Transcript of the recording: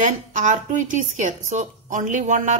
Then R2 it is here. So only one R.